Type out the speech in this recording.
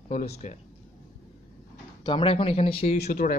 Whole square. তো আমরা এখন এখানে সেই সূত্রটা।